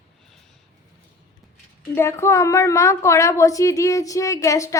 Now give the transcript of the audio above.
দেখো আমার মা কড়া বসিয়ে দিয়েছে, গ্যাসটা।